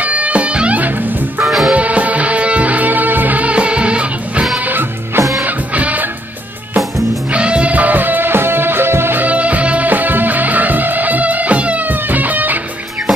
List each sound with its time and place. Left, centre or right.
0.0 s music: right
1.4 s music: centre
1.7 s music: right
4.6 s music: right
5.8 s music: right
7.3 s music: right
9.2 s music: right